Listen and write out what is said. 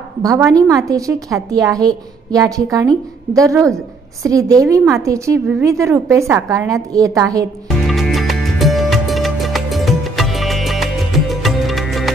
भवानी मातेची ख्याती आहे. या ठिकाणी दररोज श्रीदेवी मातेची विविध रूपे साकारण्यात येत आहेत.